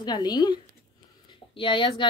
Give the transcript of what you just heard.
Galinhas. E aí as galinhas.